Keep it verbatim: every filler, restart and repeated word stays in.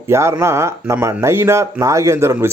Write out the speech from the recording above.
யாருன்னா நம்ம நயினார் நாகேந்திரன்.